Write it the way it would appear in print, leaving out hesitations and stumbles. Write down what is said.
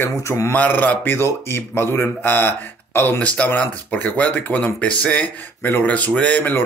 Mucho más rápido y maduren a donde estaban antes. Porque acuérdate que cuando empecé, me lo rasuré, me lo